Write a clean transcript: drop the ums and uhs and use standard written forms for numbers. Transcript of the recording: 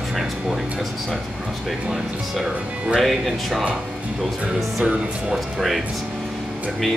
Transporting pesticides across state lines, etc. Gray and chalk, those are the third and fourth grades. That means